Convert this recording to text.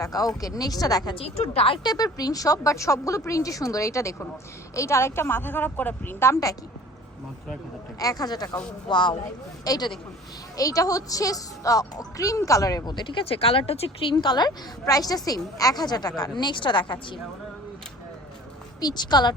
টাকা। ওকে, নেক্সটটা দেখাচ্ছি। একটু ডার্ক টাইপের প্রিন্ট সব, বাট সবগুলো প্রিন্টই সুন্দর। এইটা দেখুন, এইটা আরেকটা মাথা খারাপ করা প্রিন্ট। দামটা কি? মাত্র 1000 টাকা। 1000 টাকা। ওয়াও, এইটা দেখুন, এইটা হচ্ছে ক্রিম কালারের মধ্যে, ঠিক আছে? কালারটা হচ্ছে ক্রিম কালার, প্রাইসটা সেম 1000 টাকা। নেক্সটটা দেখাচ্ছি, পিচ কালার।